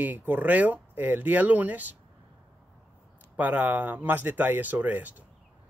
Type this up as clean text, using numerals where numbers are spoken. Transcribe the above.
Correo el día lunes para más detalles sobre esto.